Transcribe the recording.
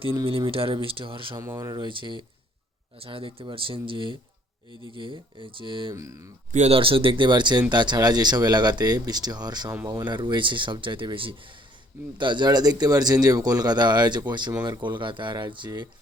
3 মিলিমিটারের বৃষ্টি হওয়ার সম্ভাবনা রয়েছে। তাছাড়া দেখতে পাচ্ছেন যে এইদিকে যে প্রিয় দর্শক দেখতে পাচ্ছেন, তাছাড়া যেসব এলাকাতে বৃষ্টি হওয়ার সম্ভাবনা রয়েছে সবচাইতে বেশি, তাছাড়া দেখতে পাচ্ছেন যে কলকাতা, যে পশ্চিমবঙ্গের কলকাতা রাজ্যে।